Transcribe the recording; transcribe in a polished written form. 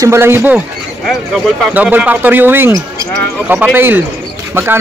Yung balahibo. Double factor. Double factor Ewing. Opa Pail. Magkano?